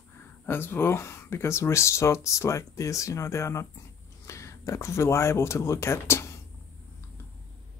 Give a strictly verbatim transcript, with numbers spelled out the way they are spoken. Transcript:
as well, because wrist shots like this, you know, they are not that reliable to look at.